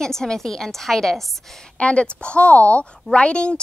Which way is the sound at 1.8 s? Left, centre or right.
Left.